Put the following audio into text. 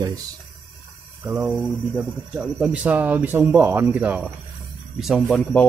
Guys. Kalau tidak bekecak kita bisa umban, kita bisa umban ke bawah.